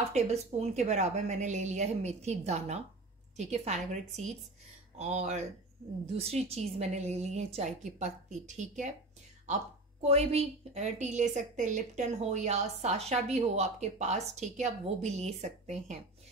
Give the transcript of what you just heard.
Half table spoon के बराबर मैंने ले लिया है मेथी दाना, ठीक है, फेनुग्रीक सीड्स। और दूसरी चीज़ मैंने ले ली है चाय की पत्ती, ठीक है। आप कोई भी टी ले सकते हैं, लिप्टन हो या साशा भी हो आपके पास, ठीक है, आप वो भी ले सकते हैं।